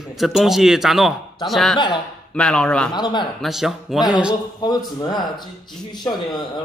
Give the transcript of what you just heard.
这东西咋弄？咋弄？卖了，卖了是吧？马都卖了。那行，我给你。我好有资本啊，继续孝敬。